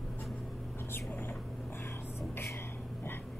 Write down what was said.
Just really, I think, yeah.